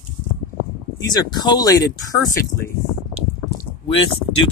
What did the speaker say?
These are collated perfectly with